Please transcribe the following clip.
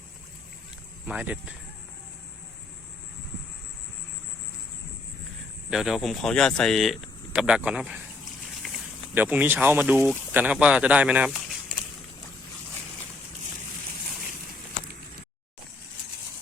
ไม้เด็ด เดี๋ยวผมขออนุญาตใส่กับดักก่อนครับ เดี๋ยวพรุ่งนี้เช้ามาดูกันนะครับว่าจะได้ไหมนะครับ